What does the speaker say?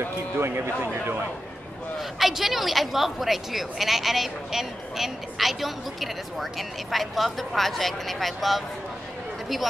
Keep doing everything you're doing? I love what I do, and I don't look at it as work. And if I love the project and if I love the people.